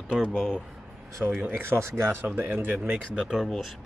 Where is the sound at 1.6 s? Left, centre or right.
Right.